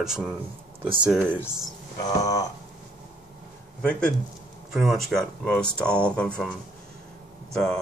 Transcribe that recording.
From the series. I think they pretty much got most all of them from the